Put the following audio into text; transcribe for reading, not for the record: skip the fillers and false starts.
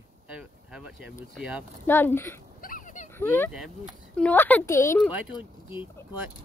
How much emeralds do you have? None. You need emeralds. No, I don't. Why don't you collect?